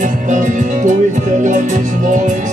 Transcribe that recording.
Tuviste el bautismo.